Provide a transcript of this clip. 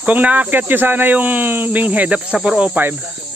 Kung naakyat nyo sana yung Minghe sa 405,